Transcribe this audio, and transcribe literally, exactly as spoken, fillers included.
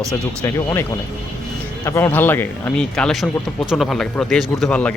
আছে, জুকস নেভি, অনেক অনেক। তারপর আমার ভালো লাগে, আমি কালেকশন করতে প্রচণ্ড ভালো লাগে, পুরো দেশ ঘুরতে ভালো লাগে।